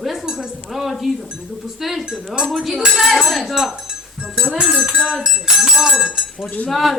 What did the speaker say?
Вислухай старого діда, не допусти, щоб його мучила Діду, стара біда. Кандали нещастя, злобу, ненависть.